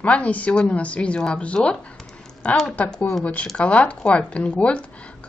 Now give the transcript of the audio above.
Мани. Сегодня у нас видеообзор на вот такую вот шоколадку Alpen Gold.